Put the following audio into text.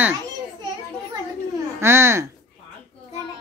ஆ.